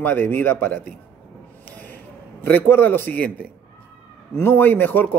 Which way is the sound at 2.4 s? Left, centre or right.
Left.